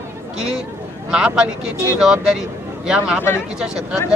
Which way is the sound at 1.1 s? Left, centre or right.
Centre.